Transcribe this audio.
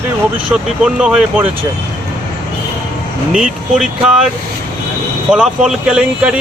ভবিষ্যৎ বিপন্ন হয়ে পড়েছে। নিট পরীক্ষার ফলাফল কেলেঙ্কারি।